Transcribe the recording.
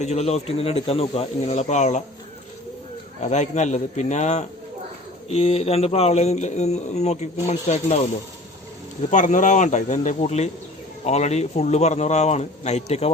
പരിചയമുള്ള ലോഫ്റ്റിൽ നിന്ന് എടുക്കാൻ നോക്കുക ഇങ്ങനെയുള്ള പ്രാവള, അതായിരിക്കും നല്ലത്. പിന്നെ ഈ രണ്ട് പ്രാവളെ നോക്കി മനസ്സിലായിട്ടുണ്ടാവുമല്ലോ. ഇത് പറന്ന പ്രാവാണ് കേട്ടോ. ഇതെന്റെ കൂട്ടിൽ ഓൾറെഡി ഫുള്ള് പറന്ന പ്രാവാണ്. നൈറ്റൊക്കെ.